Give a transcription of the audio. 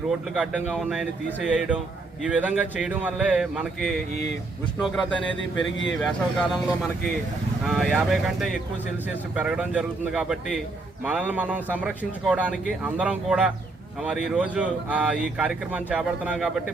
రోడ్లకు అడ్డంగా ఉన్నాయని తీసేయడం, ఈ విధంగా చేయడం వల్లే మనకి ఈ ఉష్ణోగ్రత అనేది పెరిగి వేసవికాలంలో మనకి 50 కంటే ఎక్కువ సెల్సియస్ పెరగడం జరుగుతుంది. కాబట్టి మనల్ని మనం సంరక్షించుకోవడానికి అందరం కూడా మరి ఈరోజు ఈ కార్యక్రమాన్ని చేపడుతున్నాం. కాబట్టి.